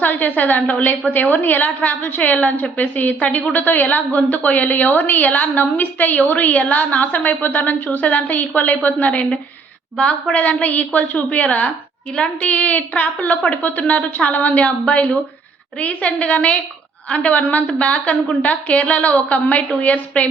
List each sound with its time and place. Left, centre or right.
0.0 s a woman's voice: left